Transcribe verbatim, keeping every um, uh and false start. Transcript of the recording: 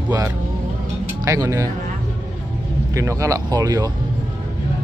Buar. Kayak ngene. Rino kan lak hall yo.